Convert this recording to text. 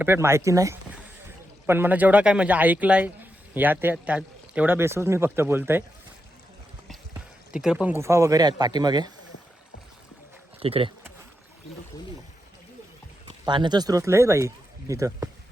Perfect माहिती नाही, पण मला जेवढा काय म्हणजे ऐकलाय या त्या त्या तेवढा बेसच मी फक्त बोलतोय. तिकडे पण गुफा वगैरे आहेत पाठीमागे. तिकडे पाण्याचा स्रोत लय बाई इथं.